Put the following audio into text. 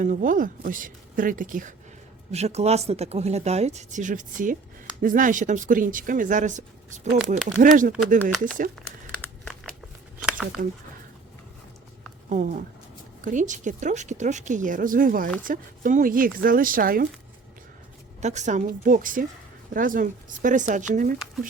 Нувола, ось три таких вже класно так виглядають ці живці. Не знаю, що там з корінчиками. Зараз спробую обережно подивитися, що там. О, корінчики трошки-трошки є, розвиваються, тому їх залишаю так само в боксі разом з пересадженими.